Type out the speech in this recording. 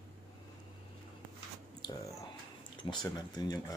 Kumusta natin yung